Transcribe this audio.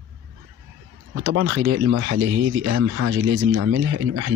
وطبعا خلال المرحلة هذه أهم حاجة لازم نعملها إنه إحنا.